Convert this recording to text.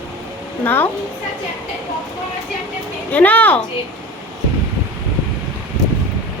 নাও, এ নাও।